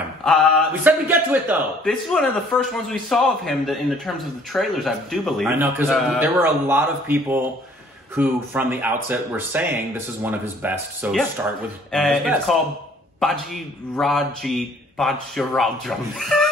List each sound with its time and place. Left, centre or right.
0.2 s speech: centre